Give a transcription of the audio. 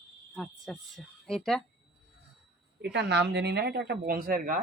আচ্ছা আচ্ছা, এটা? এটা নাম জানি না, এটা একটা বনসাইয়ের গাছ।